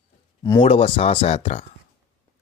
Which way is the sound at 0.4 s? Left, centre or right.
Centre.